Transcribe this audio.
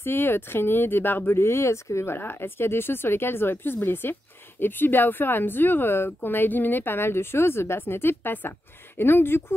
Traîner des barbelés? Est-ce que voilà, est-ce qu'il y a des choses sur lesquelles elles auraient pu se blesser? Et puis au fur et à mesure qu'on a éliminé pas mal de choses, ce n'était pas ça. Et donc du coup,